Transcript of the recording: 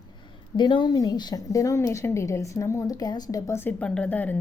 Denomination details. நம்ம வந்து cash deposit பண்ணுறதா இருந்தால்.